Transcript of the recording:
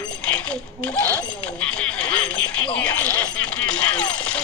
最通常见到的人生大。